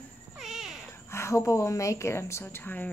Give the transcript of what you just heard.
I hope I will make it. I'm so tired.